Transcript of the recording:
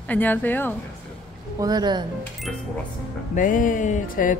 안녕하세요. 안녕하세요. 오늘은 드레스 보러 왔습니다. 네, 제